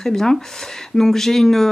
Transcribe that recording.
Très bien. Donc j'ai une